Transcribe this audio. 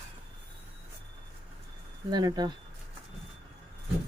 ഇതാണ് കേട്ടോ.